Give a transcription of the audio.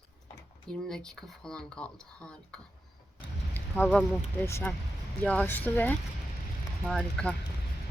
20 dakika falan kaldı. Harika. Hava muhteşem. Yağışlı ve harika.